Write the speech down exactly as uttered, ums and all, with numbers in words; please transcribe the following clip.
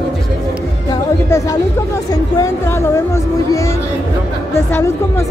Oye, de salud, ¿cómo se encuentra? Lo vemos muy bien. De salud, ¿cómo se